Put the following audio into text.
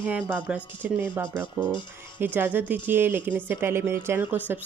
हैं बाबरा's किचन में। बाबरा को इजाज़त दीजिए, लेकिन इससे पहले मेरे चैनल को।